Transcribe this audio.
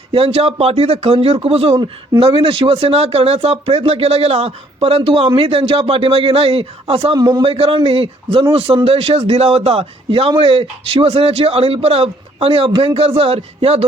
यांच्या पाठीत खंजीर खुपसून नवीन शिवसेना करण्याचा प्रयत्न केला गेला, परंतु आम्ही त्यांच्या पाठीमागे नाही असा मुंबईकरांनी जणू संदेशच दिला होता. यामुळे शिवसेनेचे अनिल परब आणि अभ्यंकर सर या.